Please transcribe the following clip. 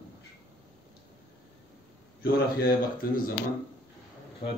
Var. Coğrafyaya baktığınız zaman ifade